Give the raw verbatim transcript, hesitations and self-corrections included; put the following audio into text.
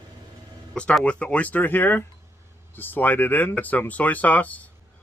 We'll start with the oyster here. Just slide it in. Add some soy sauce.